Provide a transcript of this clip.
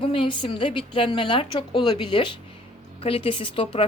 Bu mevsimde bitlenmeler çok olabilir. Kalitesiz toprak.